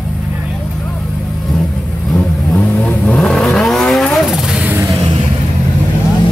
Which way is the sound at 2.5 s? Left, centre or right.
Centre.